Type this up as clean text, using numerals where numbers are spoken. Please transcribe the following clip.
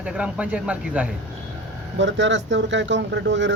त्या ग्रामपंचायत मालकीचं आहे. बरं, त्या रस्त्यावर काय कॉन्क्रीट वगैरे?